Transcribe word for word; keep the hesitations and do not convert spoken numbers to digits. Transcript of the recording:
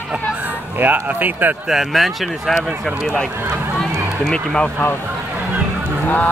Yeah, I think that uh, mansion is having is gonna be like the Mickey Mouse house.